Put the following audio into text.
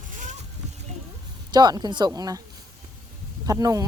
จ้อนขึ้นส่งนะ พัดนุ่ง